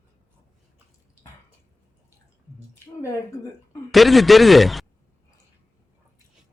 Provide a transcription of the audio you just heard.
வேக்குது. தெரியுது தெரியுது.